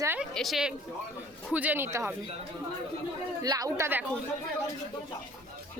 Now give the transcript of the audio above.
যায়, এসে খুঁজে নিতে হবে। লাউটা দেখো।